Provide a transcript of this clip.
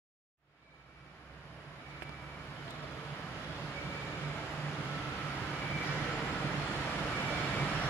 (no speech)